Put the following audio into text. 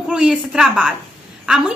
Concluir esse trabalho. Há muito